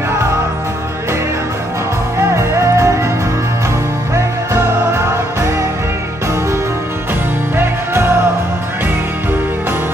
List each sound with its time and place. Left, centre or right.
2.1 s music: right
4.1 s music: right
7.5 s music: right